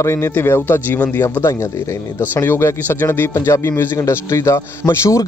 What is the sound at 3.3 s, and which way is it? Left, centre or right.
A man's voice, left.